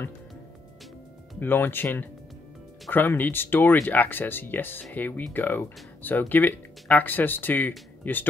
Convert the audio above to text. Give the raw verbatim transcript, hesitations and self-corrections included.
Launching Chrome needs storage access. Yes, here we go. So give it access to your storage.